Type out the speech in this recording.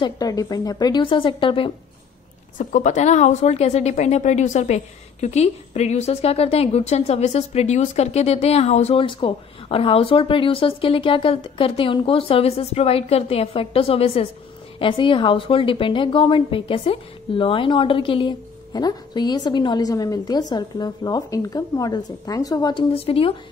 Sector depend है producer sector पे। सबको पता है ना हाउस होल्ड कैसे डिपेंड है प्रोड्यूसर पे, क्योंकि प्रोड्यूसर्स क्या करते हैं, goods and services produce करके देते हैं हाउस होल्ड्स को, और house hold producers के लिए क्या करते हैं, उनको सर्विसेज प्रोवाइड करते हैं, फैक्टर सर्विसेज। ऐसे ही house hold depend है गवर्नमेंट पे, कैसे, law and order के लिए, है ना। तो ये सभी नॉलेज हमें मिलती है circular flow of income model से। Thanks for watching this video.